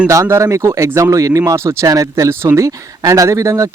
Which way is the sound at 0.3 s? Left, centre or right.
Right.